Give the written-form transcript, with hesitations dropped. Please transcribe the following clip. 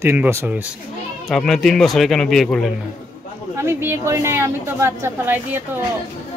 3 বছর হয়েছে। তো আপনার 3 বছরে কেন বিয়ে করলেন না? আমি বিয়ে করি নাই, আমি তো বাচ্চা ফেলাই দিয়ে তো।